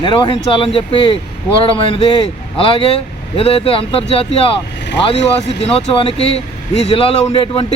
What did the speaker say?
నిర్వహించాలని చెప్పి కోరడమైనది. అలాగే ఏదైతే అంతర్జాతీయ ఆదివాసీ దినోత్సవానికి ఈ జిల్లాలో ఉండేటువంటి